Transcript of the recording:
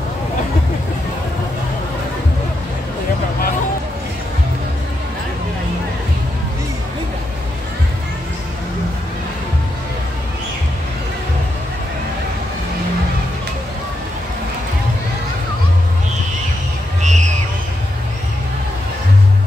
เตรียมแบบว่า